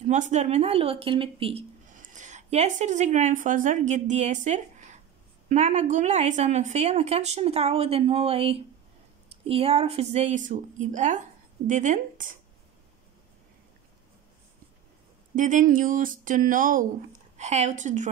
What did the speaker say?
المصدر منها اللي هو كلمة be. ياسر's grandfather، جد ياسر، معنى الجملة عايزها منفية، ما كانش متعود ان هو إيه؟ يعرف إزاي يسوق، يبقى didn't used to know how to drive.